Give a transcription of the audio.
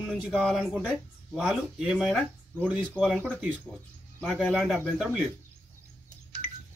నుంచి కావాలనుకుంటే వాళ్ళు ఏమైనా రోడ్డు తీసుకోవాలనుకుంటే తీసుకోవచ్చు, మాకు ఎలాంటి అభ్యంతరం లేదు.